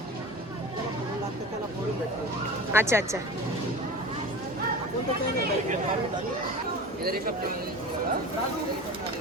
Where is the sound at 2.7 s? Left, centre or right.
Centre.